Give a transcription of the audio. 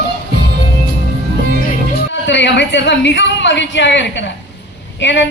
துறை அமைச்சர் தான் மிகவும் மகிழ்ச்சியாக இருக்கிறார். ஏனென்றால்